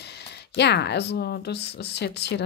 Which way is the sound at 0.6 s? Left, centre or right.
Left.